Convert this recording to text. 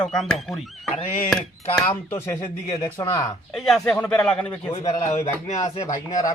কাম দাও করি। আরে কাম তো শেষের দিকে, দেখছো না? এই যে আছে, এখনো বেড়া লাগানি বাকি আছে। ওই বেড়া, ওই ভাগ্নে আছে, ভাগ্নে আর।